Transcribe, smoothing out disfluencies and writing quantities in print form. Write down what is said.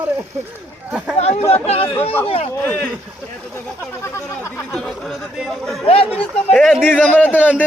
এ 2 নম্বরে তুলেন।